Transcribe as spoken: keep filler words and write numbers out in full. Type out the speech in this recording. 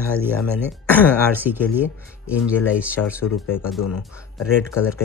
लिया मैंने आरसी के लिए एंजल आइस चार सौ रुपये का, दोनों रेड कलर का।